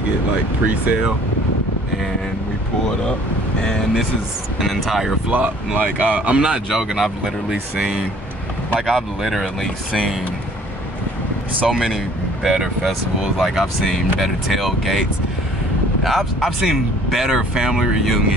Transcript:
Get like pre-sale, and we pulled up, and this is an entire flop. Like, I'm not joking. I've literally seen so many better festivals. Like, I've seen better tailgates. I've seen better family reunions.